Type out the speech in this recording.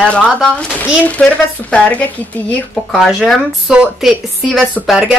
Rada. In prve superge, ki ti jih pokažem, so te sive superge.